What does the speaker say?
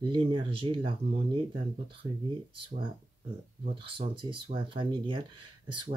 L'énergie, l'harmonie dans votre vie, soit votre santé, soit familiale, soit.